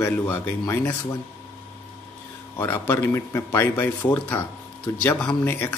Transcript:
Value आ गई -1 और upper limit में पाई बाई 4 था, तो जब हमने x।